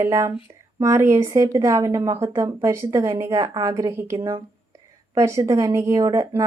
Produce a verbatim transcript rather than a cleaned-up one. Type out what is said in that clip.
എല്ലാം മാർ യൗസേപ്പിതാവിന്റെ മഹത്വം പരിശുദ്ധ കന്യക ആഗ്രഹിക്കുന്നു. പരിശുദ്ധ കന്യകയോട്.